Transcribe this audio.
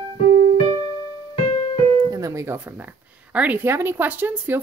And then we go from there. Alrighty, if you have any questions, feel